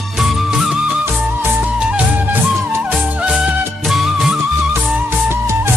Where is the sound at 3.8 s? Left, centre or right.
Centre.